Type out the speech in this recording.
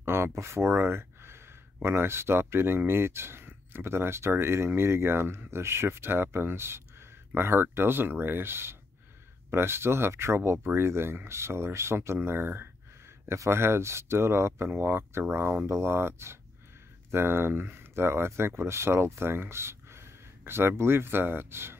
When I stopped eating meat, but then I started eating meat again, the shift happens. My heart doesn't race, but I still have trouble breathing, so there's something there. If I had stood up and walked around a lot, then that I think would have settled things. Because I believe that.